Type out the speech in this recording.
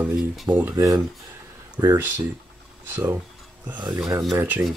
The molded in rear seat. So you'll have matching.